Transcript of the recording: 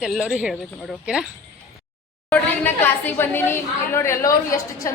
ಎಲ್ಲರೂ ಹೇಳ್ಬೇಕು ನೋಡ್ರಿ, ಓಕೆನಾ? ನೋಡ್ರಿ, ಈಗ ನಾ ಕ್ಲಾಸಿಗೆ ಬಂದೀನಿ. ಇಲ್ಲಿ ನೋಡ್ರಿ, ಎಲ್ಲರೂ ಎಷ್ಟು ಚಂದ.